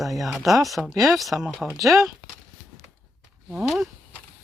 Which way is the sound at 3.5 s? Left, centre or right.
Centre.